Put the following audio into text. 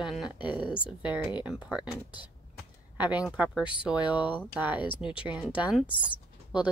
Is very important. Having proper soil that is nutrient dense will